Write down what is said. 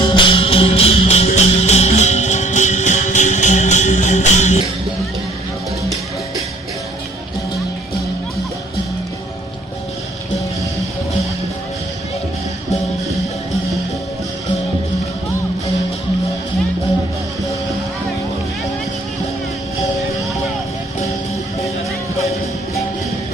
(no speech)